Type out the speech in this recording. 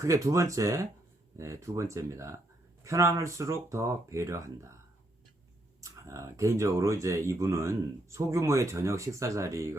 크게 두 번째입니다. 편안할수록 더 배려한다. 개인적으로 이제 이분은 소규모의 저녁 식사 자리가